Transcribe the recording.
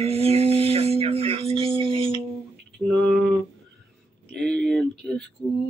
Девки, сейчас я клёцки себе. Скучно. Иринке скучно.